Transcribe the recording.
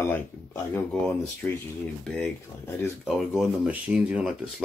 Like I go on the streets, you need beg. Like I would go in the machines, you know, like the